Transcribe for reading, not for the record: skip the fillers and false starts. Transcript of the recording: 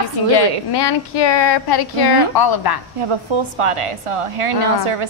You can get manicure, pedicure, all of that. You have a full spa day, so hair and nail service.